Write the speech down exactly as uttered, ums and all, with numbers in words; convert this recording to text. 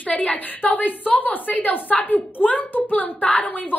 Ministeriais. Talvez só você e Deus sabe o quanto plantaram em você.